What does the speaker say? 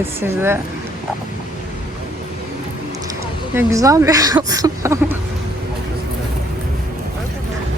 Size. Ya güzel bir yer aslında ama.